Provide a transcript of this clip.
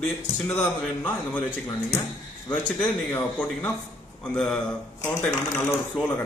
சின்னதாக வேணும்னா இந்த மாதிரி வச்சுக்கலாம். நீங்கள் வச்சுட்டு நீங்கள் போட்டிங்கன்னா அந்த ஃபவுண்டைன் வந்து நல்ல ஒரு ஃப்ளோவில்.